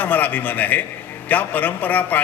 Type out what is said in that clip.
आम्हाला अभिमान आहे. त्या परंपरा.